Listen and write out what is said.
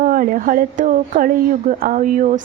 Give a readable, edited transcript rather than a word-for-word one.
હળહળતો કળયુગ આવ્યો.